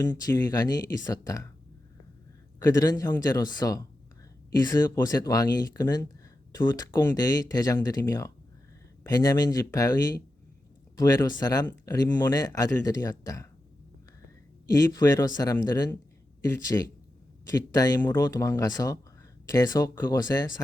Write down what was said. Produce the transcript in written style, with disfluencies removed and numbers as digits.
지휘관이 있었다. 그들은 형제로서 이스보셋 왕이 이끄는 두 특공대의 대장들이며 베냐민 지파의 브에롯 사람 림몬의 아들들이었다. 이 브에롯 사람들은 일찍 깃다임으로 도망가서 계속 그곳에